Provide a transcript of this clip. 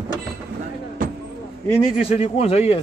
ये नीचे से कौन सही है?